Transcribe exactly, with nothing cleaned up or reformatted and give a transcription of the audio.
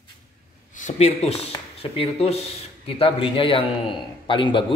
Spiritus. Spiritus kita belinya yang paling bagus.